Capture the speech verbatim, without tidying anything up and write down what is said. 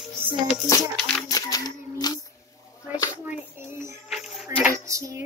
So these are all the things I made. First one is are the chairs.